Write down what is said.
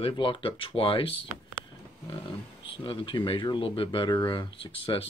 They've locked up twice. So nothing too major. A little bit better success